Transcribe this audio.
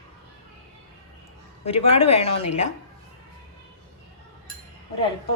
ഒരുപാട് വേണമെന്നില്ല, ഒരല്പം.